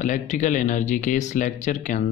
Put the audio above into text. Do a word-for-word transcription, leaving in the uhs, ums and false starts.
Electrical energy के इस lecture के अंदर।